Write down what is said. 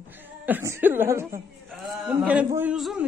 Bunun gene boyu uzun mu?